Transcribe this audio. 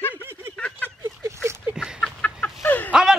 আমার।